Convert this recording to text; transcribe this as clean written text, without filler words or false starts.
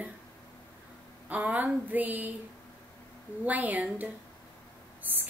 On the land.